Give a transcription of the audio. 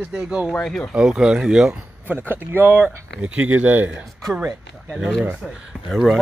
This they go right here. Okay, yep. Finna cut the yard. And kick his ass. Correct. I got nothing to say. All right.